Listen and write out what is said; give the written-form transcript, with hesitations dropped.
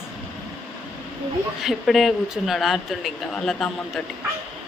ఇప్పుడే కూర్చున్నాడు, ఆడుతుండే ఇంకా వాళ్ళ తమ్మునితోటి.